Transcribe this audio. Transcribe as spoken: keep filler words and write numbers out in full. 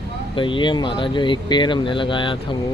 तो ये हमारा जो एक पेड़ हमने लगाया था वो।